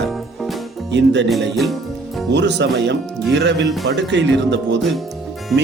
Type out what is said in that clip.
இந்த நிலையில் ஒரு சமயம் இரவில் படுக்கையில் இருந்தபோது.